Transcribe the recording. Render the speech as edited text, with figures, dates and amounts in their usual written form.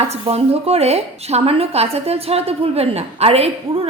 আঁচ বন্ধ করে সামান্য কাঁচা তেল ছড়াতে ভুলবেন না। আর এই পুরো